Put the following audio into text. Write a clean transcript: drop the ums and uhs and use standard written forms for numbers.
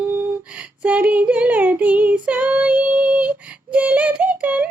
సరి జలధి సాయి జలధి.